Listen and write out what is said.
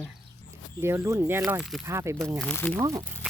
เดี๋ยวรุ่นยายลอยสิพาไปเบิ่งหยังพี่น้อง